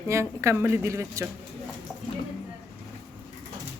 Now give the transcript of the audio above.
ഞാൻ കമ്മൽ ഇതിൽ വെച്ചോ.